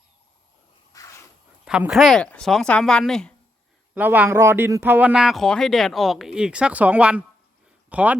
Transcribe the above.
ทำแคร่ 2-3 วันนี่ ระหว่างรอดินภาวนาขอให้แดดออกอีกสัก 2 วัน ขอ